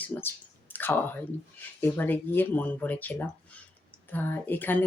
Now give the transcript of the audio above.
মাছ খাওয়া হয়নি। এবারে গিয়ে মন ভরে খেলাম। তা এখানে।